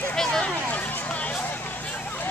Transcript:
Hey, look.